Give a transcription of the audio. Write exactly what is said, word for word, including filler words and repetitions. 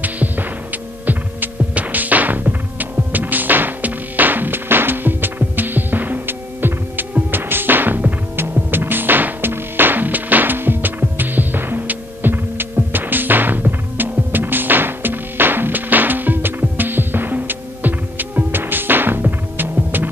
(no speech)